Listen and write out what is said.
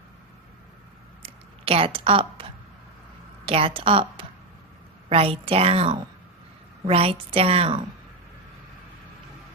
Get up, get up. Write down, write down.